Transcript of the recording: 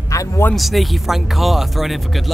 And one sneaky Frank Carter thrown in for good luck.